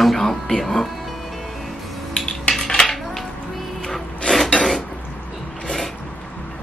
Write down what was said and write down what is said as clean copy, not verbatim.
香肠饼。